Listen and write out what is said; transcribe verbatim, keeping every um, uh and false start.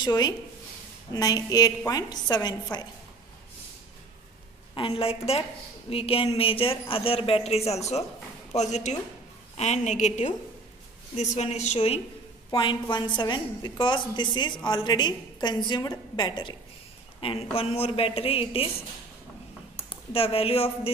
Showing nine eight point seven five. And like that we can measure other batteries also, positive and negative. This one is showing zero point one seven because this is already consumed battery. And one more battery, it is the value of this.